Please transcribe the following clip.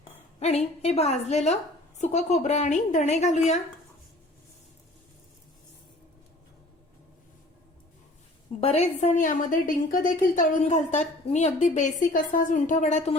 आणि हे भाजलेलं सुकं खोबरं आणि धणे घालूया. बरेच जण यामध्ये डिंक देखील तळून घालतात. मी अगदी बेसिक असा सुंठवडा तुम्हाला.